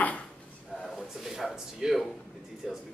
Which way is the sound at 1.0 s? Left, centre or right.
Centre.